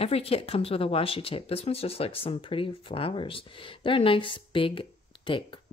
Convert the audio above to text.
Every kit comes with a washi tape. This one's just like some pretty flowers. They're a nice, big, thick